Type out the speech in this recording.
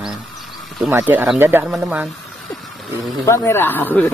Itu macet haram jadah, teman-teman. Pak merah.